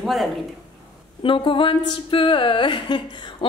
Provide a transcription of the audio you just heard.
Mois d'avril. Donc on voit un petit peu,